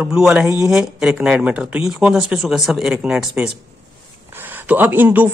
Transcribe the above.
Blue वाला है ये है एरेक्नॉइड मैटर। तो ये कौन सा स्पेस होगा? सब एरेक्नॉइड स्पेस। तो अब इन दो